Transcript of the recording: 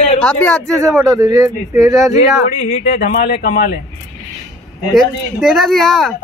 आप भी अच्छे से फोटो दीजिए। तेजा जी यहाँ। जोड़ी हिट है, धमाल है, कमाल है। तेजा जी हाँ।